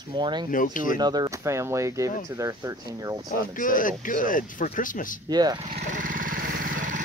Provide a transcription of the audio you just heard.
No Morning to kidding. Another family gave it to their 13-year-old son. Oh, good, good. So. For Christmas. Yeah.